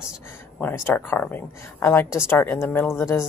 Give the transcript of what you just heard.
When I start carving. I like to start in the middle of the